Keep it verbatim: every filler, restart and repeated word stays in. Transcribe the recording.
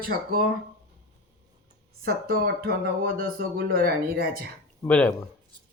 છક્કો, સત્તો, અઠ્ઠો, નવો, દસો, ગુલ્લો, રાણી, રાજા. બરાબર.